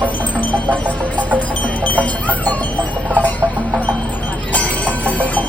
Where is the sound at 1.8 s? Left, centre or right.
Left.